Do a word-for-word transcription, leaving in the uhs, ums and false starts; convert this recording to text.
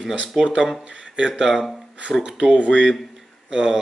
Спортом. Это фруктовый э,